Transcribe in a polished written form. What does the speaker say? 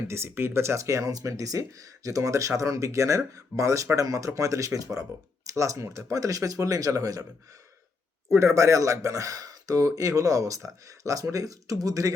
দিছি, পেইড ব্যাচে আজকে অ্যানাউন্সমেন্ট দিছি যে তোমাদের সাধারণ বিজ্ঞানের বাংলাদেশ পাঠে মাত্র 45 পেজ পড়াবো। লাস্ট মুহূর্তে 45 পেজ পড়লে ইনশাল্লাহ হয়ে যাবে, ওইটার বাইরে আর লাগবে না। তো এই হলো অবস্থা। লাস্ট মুহূর্তে একটু বুদ্ধি রেখে।